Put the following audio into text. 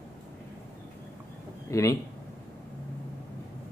Ini.